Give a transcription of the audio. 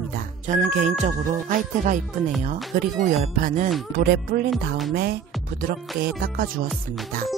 저는 개인적으로 화이트가 이쁘네요. 그리고 열판은 물에 불린 다음에 부드럽게 닦아주었습니다.